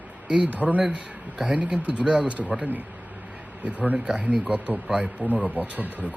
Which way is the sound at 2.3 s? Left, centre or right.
Right.